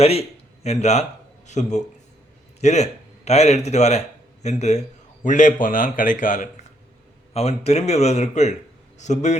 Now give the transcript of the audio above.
சரி என்றான் சுப்பு. இரு, டயர் எடுத்துட்டு வரேன் என்று உள்ளே போனான் கடைக்காரன். அவன் திரும்பி வருவதற்குள் சுப்புவின்.